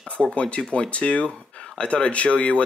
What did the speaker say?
4.2.2. I thought I'd show you what